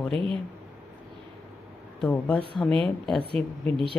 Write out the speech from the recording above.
रही है। तो बस हमें ऐसी भिंडी।